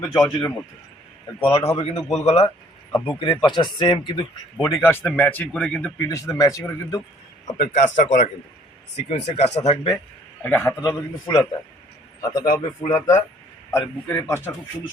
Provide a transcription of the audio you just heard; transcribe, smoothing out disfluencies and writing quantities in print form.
জর্জেটের মধ্যে গলাটা হবে কিন্তু গোল গলা, আর বুকের এই পাশটা সেম কিন্তু বডি কার সাথে ম্যাচিং করে কিন্তু প্রিন্টের সাথে ম্যাচিং করে কিন্তু আপনার কাজটা করা, কিন্তু সিকোয়েন্সের কাজটা থাকবে। একটা হাতাটা হবে কিন্তু ফুল হাতা, হাতাটা হবে ফুল হাতা। আর বুকের এই পাশটা খুব সুন্দর।